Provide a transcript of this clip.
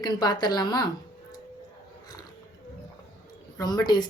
இருக்குன்னு பார்த்துடலாமா? ரொம்ப டேஸ்ட்.